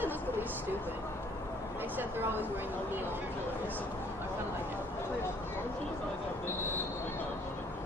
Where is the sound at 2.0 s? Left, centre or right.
Right.